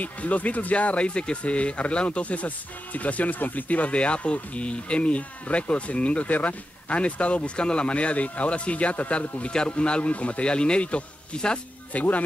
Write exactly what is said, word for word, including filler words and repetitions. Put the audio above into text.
Los Beatles ya, a raíz de que se arreglaron todas esas situaciones conflictivas de Apple y E M I Records en Inglaterra, han estado buscando la manera de ahora sí ya tratar de publicar un álbum con material inédito. Quizás, seguramente.